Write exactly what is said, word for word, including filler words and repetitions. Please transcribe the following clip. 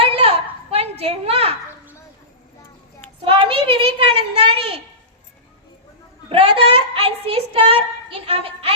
आवडलं. पण जेव्हा स्वामी विवेकानंदांनी brother and sister in.